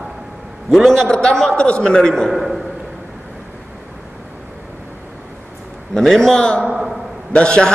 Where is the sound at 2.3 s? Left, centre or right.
Centre.